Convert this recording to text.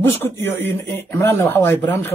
Buskud iyo Cimraanna waxa waaye barnaamijka.